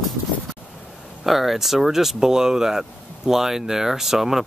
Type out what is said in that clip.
Alright, so we're just below that line there, so I'm going to